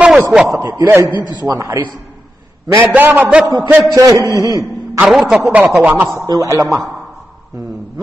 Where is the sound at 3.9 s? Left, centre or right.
Right.